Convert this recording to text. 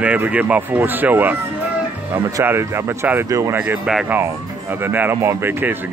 Able to get my full show up. I'm gonna try to do it when I get back home. Other than that, I'm on vacation.